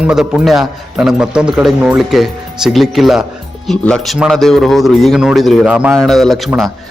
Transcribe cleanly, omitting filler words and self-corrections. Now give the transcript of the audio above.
ಜನ್ಮದ ಪುಣ್ಯ ನನಗೆ ಮತ್ತೊಂದು ಕಡೆಗೆ ನೋಡಲಿಕ್ಕೆ ಸಿಗ್ಲಿಕ್ಕಿಲ್ಲ. ಲಕ್ಷ್ಮಣ ದೇವರು ಹೋದ್ರು, ಈಗ ನೋಡಿದ್ರಿ ರಾಮಾಯಣದ ಲಕ್ಷ್ಮಣ.